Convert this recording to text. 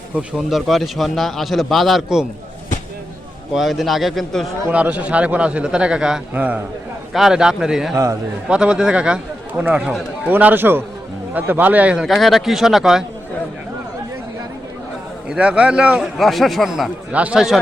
খুব সুন্দর কোয়ালিটি স্বর্ণা। আসলে বাজার কম, কয়েকদিন আগে কিন্তু 1500 1550 ছিল, তাই না কাকা? হ্যাঁ। কার এটা আপনারই? হ্যাঁ, জি। কথা বলতেছে কাকা? 1500। 1500, তাহলে তো ভালোই গেছেন কাকা। এটা কি স্বর্ণা কয়? এটা কইলো রাজশাহী স্বর্ণা। রাজশাহী।